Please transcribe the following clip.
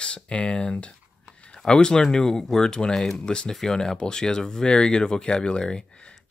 And I always learn new words when I listen to Fiona Apple. She has a very good vocabulary.